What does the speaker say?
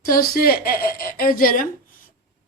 Tavsiye ederim.